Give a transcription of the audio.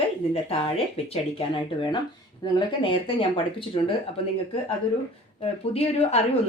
ഇതിന്റെ താഴെ വെച്ചടിക്കാനായിട്ട് വേണം. നിങ്ങളൊക്കെ നേരത്തെ ഞാൻ പഠിപ്പിച്ചിട്ടുണ്ട്. അപ്പോൾ നിങ്ങൾക്ക് അതൊരു പുതിയൊരു അറിവൊന്നും.